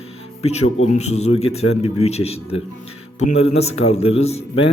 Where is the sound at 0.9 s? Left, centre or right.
Left.